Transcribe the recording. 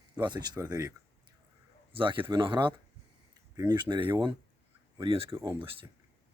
24 рік. Захід виноград, північний регіон Рівненської області.